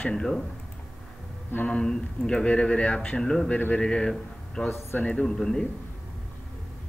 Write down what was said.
ఆప్షన్లో మనం ఇంకా వేరే వేరే ఆప్షన్లో వేరే వేరే ప్రాసెస్ అనేది ఉంటుంది.